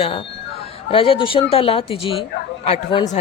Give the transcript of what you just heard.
राजा दुष्यंताला तिची आठवण झाली.